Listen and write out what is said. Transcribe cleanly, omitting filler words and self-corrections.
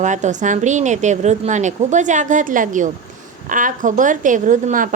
વાતો સાંભળીને તે વૃદ્ધમાને ખૂબ જ આઘાત લાગ્યો. આ ખબર તે વૃદ્ધમા.